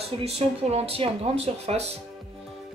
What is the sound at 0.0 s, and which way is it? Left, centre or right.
Speech, centre.